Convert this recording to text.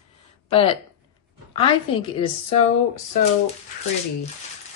But I think it is so, so pretty.